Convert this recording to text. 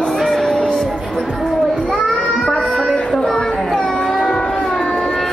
4 menit to on air.